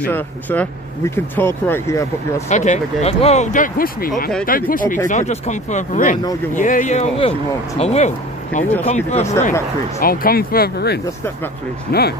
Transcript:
Sir, we can talk right here, but you're stuck in the gate. Well, don't push me, man. Okay, don't push me, because I'll just come further in. No, you won't. Yeah, I will. You won't. I will. I will come further in. Back, please? I'll come further in. Just step back, please. No.